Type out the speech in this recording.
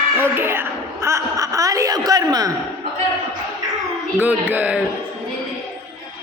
Okay Alia உட்காருமா. Good girl.